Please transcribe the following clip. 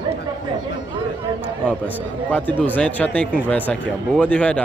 Ó, pessoal, 4.200 já tem conversa aqui, ó. Boa de verdade.